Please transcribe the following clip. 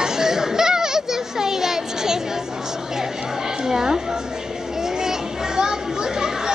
That is a funny that's candy. Yeah. Isn't it? Well, look at